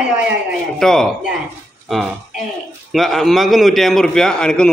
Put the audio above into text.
കേട്ടോ. ആ, ഉമ്മാക്ക് 150 റുപ്യ, എനിക്ക്.